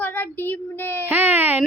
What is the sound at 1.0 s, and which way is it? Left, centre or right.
Speech, right.